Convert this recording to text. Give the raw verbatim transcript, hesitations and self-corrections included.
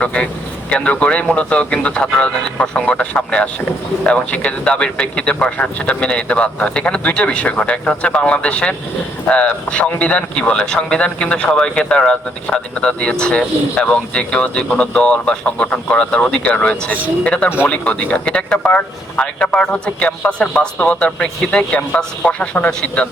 কেন্দ্র করেই মূলত কিন্তু ছাত্র রাজনীতির প্রসঙ্গটা সামনে আসে এবং শিক্ষার্থীদের দাবির প্রেক্ষিতে প্রশাসন সেটা মেনে নিতে বাধ্য হয়। এখানে দুইটা বিষয় ঘটে। একটা হচ্ছে বাংলাদেশের আহ, সংবিধান কি বলে। সংবিধান কিন্তু সবাইকে তার রাজনৈতিক স্বাধীনতা দিয়েছে এবং যে কেউ যে কোনো দল বা সংগঠন করা তার অধিকার রয়েছে, এটা তার মৌলিক অধিকার। এটা একটা পার্ট। আরেকটা পার্ট হচ্ছে ক্যাম্পাসের বাস্তবতার প্রেক্ষিতে ক্যাম্পাস প্রশাসনের সিদ্ধান্ত।